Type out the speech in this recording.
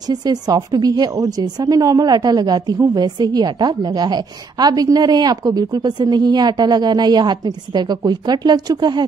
अच्छे से सॉफ्ट भी है और जैसा मैं नॉर्मल आटा लगाती हूँ वैसे ही आटा लगा है। आप बिगनर हैं, आपको बिल्कुल पसंद नहीं है आटा लगाना या हाथ में किसी तरह का कोई कट लग चुका है।